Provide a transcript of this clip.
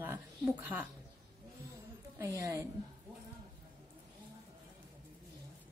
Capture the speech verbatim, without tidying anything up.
Mukha. Ayan.